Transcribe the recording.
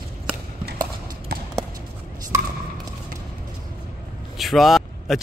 Try.